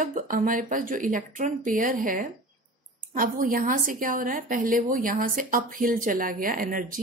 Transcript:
अब हमारे पास जो इलेक्ट्रॉन पेयर है, अब वो यहाँ से क्या हो रहा है, पहले वो यहाँ से अप हिल चला गया एनर्जी।